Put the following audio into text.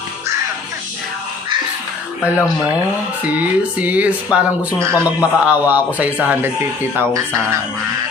Alam mo, sis, parang gusto mo pa magmakaawa ako sa'yo sa 150,000.